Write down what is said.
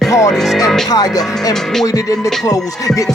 Parties, empire, embroidered in the clothes, getting